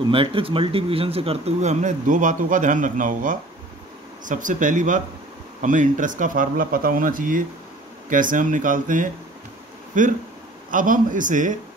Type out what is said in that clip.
तो matrix multiplication से करते हुए हमने दो बातों का ध्यान रखना होगा। सबसे पहली बात, हमें इंटरेस्ट का फार्मूला पता होना चाहिए, कैसे हम निकालते हैं। फिर अब हम इसे